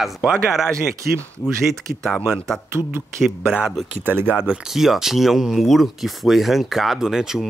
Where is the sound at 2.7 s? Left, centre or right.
Right.